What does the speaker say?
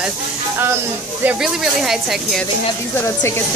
They're really, really high tech here. They have these little tickets.